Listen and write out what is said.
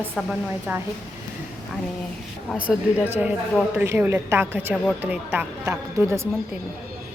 रस्सा बनवायचा आहे. आणि असं दुधाच्या ह्यात बॉटल ठेवल्या, ताकाच्या बॉटल आहेत, ताक ताक दूधच म्हणते मी.